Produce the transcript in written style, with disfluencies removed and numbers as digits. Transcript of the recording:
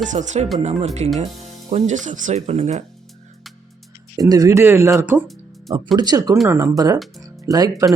Subscribe பண்ணாமல் இருக்கீங்க, கொஞ்சம் சப்ஸ்கிரைப் பண்ணுங்கள். இந்த வீடியோ எல்லாருக்கும் பிடிச்சிருக்குன்னு நான் நம்புகிறேன். லைக் பண்ணுங்கள்.